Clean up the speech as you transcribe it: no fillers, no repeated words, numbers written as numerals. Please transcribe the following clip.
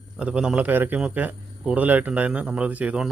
അതിപ്പോൾ നമ്മളെ പേരയ്ക്കുമൊക്കെ കൂടുതലായിട്ടുണ്ടായിരുന്നു. നമ്മളത് ചെയ്തുകൊണ്ട്.